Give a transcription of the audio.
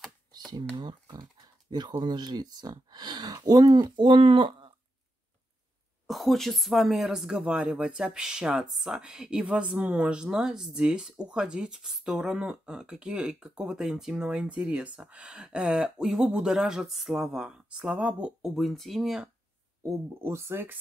Семерка, Верховная Жрица. Он хочет с вами разговаривать, общаться и, возможно, здесь уходить в сторону какого-то интимного интереса. Его будоражат слова. Слова об интиме, о сексе.